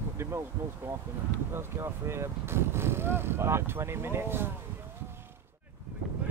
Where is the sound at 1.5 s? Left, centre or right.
Right.